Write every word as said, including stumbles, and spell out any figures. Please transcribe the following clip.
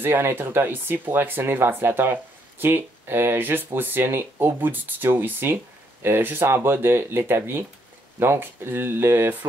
Un interrupteur ici pour actionner le ventilateur qui est euh, juste positionné au bout du tuyau ici, euh, juste en bas de l'établi. Donc le flot.